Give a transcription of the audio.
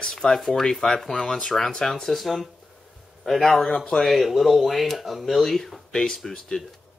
540 5.1 surround sound system. Right now we're going to play Lil Wayne, A Milli, bass boosted.